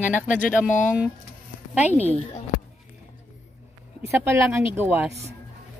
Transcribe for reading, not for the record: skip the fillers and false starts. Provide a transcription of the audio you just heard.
Anak na jud among tiny. Isa pa lang ang nigawas.